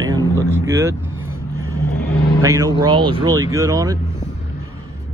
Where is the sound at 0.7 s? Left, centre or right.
Centre.